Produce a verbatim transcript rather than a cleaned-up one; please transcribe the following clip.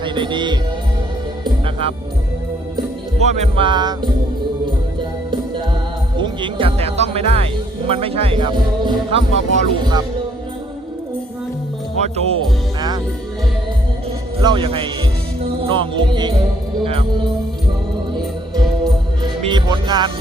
ให้ได้ดี นะครับ บ่แม่นว่า อุ๋งอิ๋งจะแตะต้องไม่ได้ มันไม่ใช่ครับคำมาพอลูกครับ พ่อโจนะ เล่าอย่างไง น้องอุ๋งอิ๋งนะครับ มีผลงาน